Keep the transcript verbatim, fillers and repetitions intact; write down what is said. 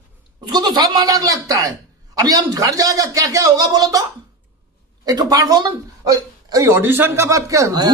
उसको तो सब मजाक लगता है। अभी हम घर जाएगा क्या क्या होगा बोलो तो। एक तो परफॉर्मेंस ऑडिशन का बात क्या।